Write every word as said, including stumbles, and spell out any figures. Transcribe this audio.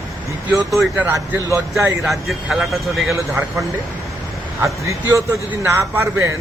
দ্বিতীয়ত, এটা রাজ্যের লজ্জা, এই রাজ্যের খেলাটা চলে গেল ঝাড়খণ্ডে। আর তৃতীয়ত, যদি না পারবেন।